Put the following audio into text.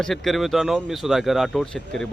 शेतकरी मित्रांनो, मी सुधाकर राठोड, शेतकरी.